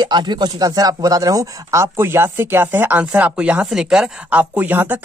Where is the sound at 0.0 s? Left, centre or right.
Right.